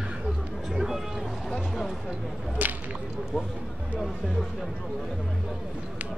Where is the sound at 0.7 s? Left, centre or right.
Centre.